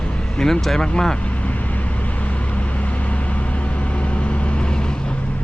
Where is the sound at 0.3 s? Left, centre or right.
Centre.